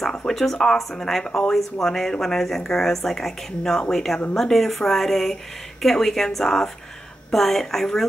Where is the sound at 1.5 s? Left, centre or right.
Centre.